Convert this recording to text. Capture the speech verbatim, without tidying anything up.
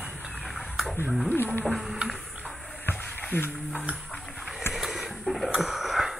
Mm. Mm.